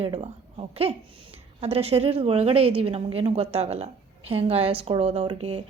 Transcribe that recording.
ಬೇಡವಾ? ಓಕೆ, ಆದರೆ ಶರೀರದ ಒಳಗಡೆ ಇದ್ದೀವಿ, ನಮಗೇನು ಗೊತ್ತಾಗಲ್ಲ ಹೆಂಗೆ ಆಯಾಸ್ಕೊಳ್ಳೋದು ಅವ್ರಿಗೆ.